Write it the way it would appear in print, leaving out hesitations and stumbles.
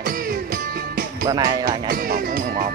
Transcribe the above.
Bữa nay là ngày 11 tháng 11.